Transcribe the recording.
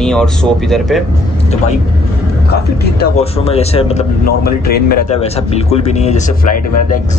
और सोप इधर पे। तो भाई काफ़ी ठीक ठाक वॉशरूम है, जैसे मतलब नॉर्मली ट्रेन में रहता है वैसा बिल्कुल भी नहीं है, जैसे फ्लाइट में रहता है।